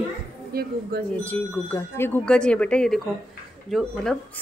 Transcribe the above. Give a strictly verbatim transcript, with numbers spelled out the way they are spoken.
ये गुग्गा ये जी गुग्गा, ये गुग्गा जी है बेटा, ये देखो जो मतलब।